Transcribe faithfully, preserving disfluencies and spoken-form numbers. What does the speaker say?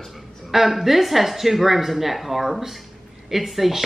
Um, this has two grams of net carbs. It's the